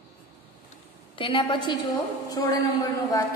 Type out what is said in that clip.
તેના પછી જુઓ 16 નંબરનું વાક્ય.